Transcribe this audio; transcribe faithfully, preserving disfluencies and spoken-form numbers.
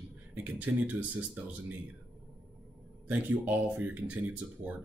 And continue to assist those in need. Thank you all for your continued support.